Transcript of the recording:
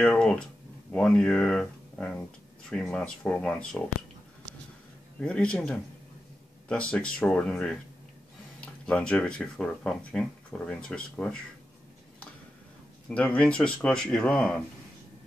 Year old, 1 year and 3 months, 4 months old. We are eating them. That's extraordinary longevity for a pumpkin, for a winter squash. The winter squash Iran.